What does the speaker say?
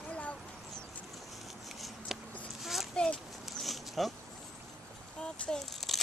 Hello. Happened? Huh? Happened?